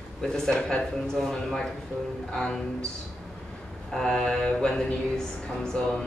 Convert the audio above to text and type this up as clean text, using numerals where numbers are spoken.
With a set of headphones on and a microphone, and when the news comes on,